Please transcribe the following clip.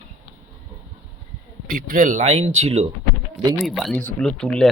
পিঁপড়ের লাইন ছিল, দেখবি বালিশগুলো তুললে।